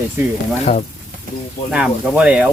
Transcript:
ซื้อให้มัน ครับ น้ำก็บ่ได้เอา